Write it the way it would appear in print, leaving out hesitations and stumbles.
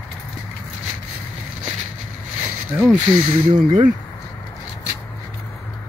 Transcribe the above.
That one seems to be doing good.